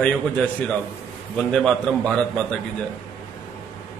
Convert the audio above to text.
भाइयों को जय श्री राम, वंदे मातरम, भारत माता की जय।